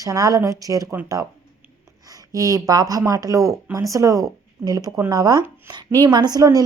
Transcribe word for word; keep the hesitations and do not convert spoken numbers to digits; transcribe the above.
క్షణాలను చేరుకుంటావు. ఈ బాబా మాటలు మనసులో నిలుపుకున్నావా? నీ మనసులో.